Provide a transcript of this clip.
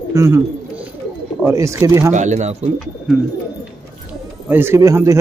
और इसके भी हम काले नाखून। और इसके भी हम।